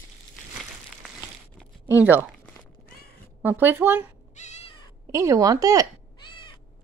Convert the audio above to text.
Angel. Want to play with one? Angel, want that?